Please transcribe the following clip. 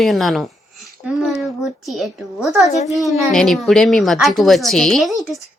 ఉన్నాను. మిమ్మల్ని గూర్చి ఎటు తోచకయున్నాను. నేను ఇప్పుడే మీ మధ్యకు వచ్చి ఇటు.